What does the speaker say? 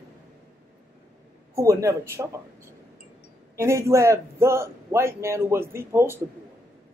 Who were never charged. And here you have the white man who was the poster boy.